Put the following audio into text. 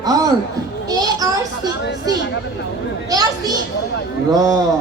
Arc. ARC C ARC. র।